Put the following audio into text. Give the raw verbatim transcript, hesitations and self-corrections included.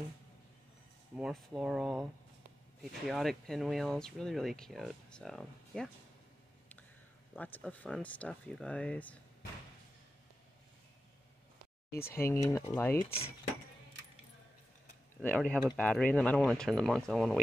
More floral, patriotic pinwheels, really, really cute. So yeah, lots of fun stuff, you guys. These hanging lights, they already have a battery in them. I don't wanna turn them on 'cause I don't wanna waste.